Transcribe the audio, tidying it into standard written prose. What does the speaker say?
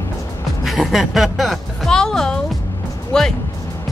Follow what.